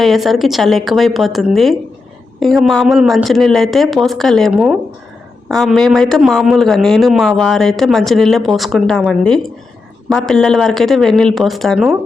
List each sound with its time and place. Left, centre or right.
0.0 s speech: centre